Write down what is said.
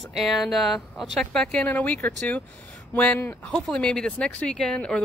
And I'll check back in a week or two when hopefully maybe this next weekend or the